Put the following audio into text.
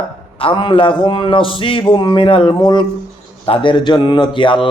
আমলাহুম নাসিবুম মিনাল মুলক, তাদের জন্য কি আল্লাহ।